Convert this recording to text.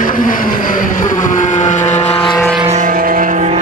(no speech)